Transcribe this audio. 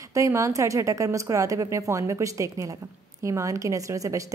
तो ईमान सर झटक कर मुस्कुराते हुए अपने फ़ोन में कुछ देखने लगा। ईमान की नज़रों से बचते।